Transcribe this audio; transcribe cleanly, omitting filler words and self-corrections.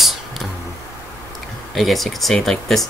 I guess you could say like this.